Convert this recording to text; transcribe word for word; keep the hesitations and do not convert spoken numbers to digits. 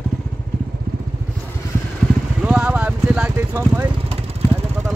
ल अब हामी चाहिँ लाग्दैछौँ है। कता।